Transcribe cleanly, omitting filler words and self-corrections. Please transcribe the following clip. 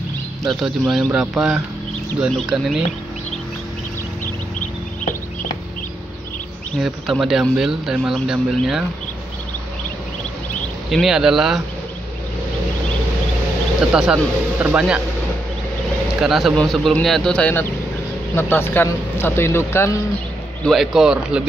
Nggak tahu jumlahnya berapa dua indukan ini. Ini pertama diambil, dari malam diambilnya. Ini adalah tetasan terbanyak, karena sebelum-sebelumnya itu saya netaskan satu indukan 2 ekor lebih.